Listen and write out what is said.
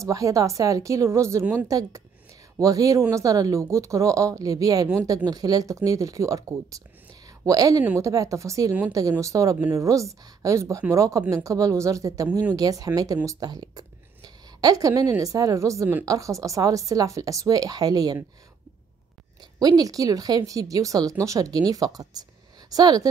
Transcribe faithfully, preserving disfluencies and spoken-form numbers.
أصبح يضع سعر كيلو الرز المنتج وغيره نظرا لوجود قراءة لبيع المنتج من خلال تقنية ال QR code. وقال إن متابعة تفاصيل المنتج المستورد من الرز هيصبح مراقب من قبل وزارة التموين وجهاز حماية المستهلك. قال كمان إن سعر الرز من أرخص أسعار السلع في الأسواق حاليا، وإن الكيلو الخام فيه بيوصل ل اتناشر جنيه فقط. سعر.